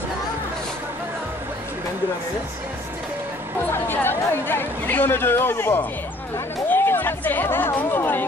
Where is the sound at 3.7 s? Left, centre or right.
Left.